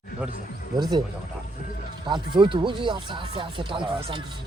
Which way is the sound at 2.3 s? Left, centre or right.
Centre.